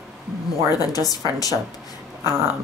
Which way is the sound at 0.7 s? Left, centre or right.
Left.